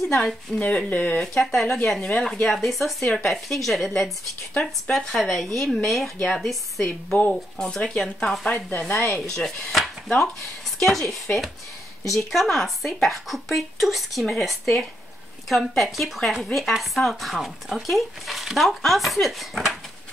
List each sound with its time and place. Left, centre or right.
0.0 s speech: centre
0.6 s speech: left
1.2 s speech: centre
2.4 s speech: centre
4.9 s speech: centre
8.5 s speech: centre
9.1 s speech: centre